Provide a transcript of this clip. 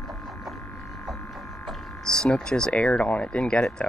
Snook just aired on it. Didn't get it though.